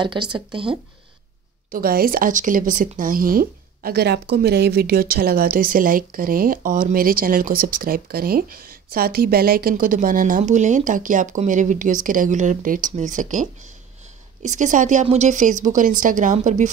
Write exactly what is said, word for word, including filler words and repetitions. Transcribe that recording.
कर सकते हैं। तो गाइज़ आज के लिए बस इतना ही। अगर आपको मेरा ये वीडियो अच्छा लगा तो इसे लाइक करें और मेरे चैनल को सब्सक्राइब करें। साथ ही बेल आइकन को दबाना ना भूलें ताकि आपको मेरे वीडियोस के रेगुलर अपडेट्स मिल सकें। इसके साथ ही आप मुझे फेसबुक और इंस्टाग्राम पर भी।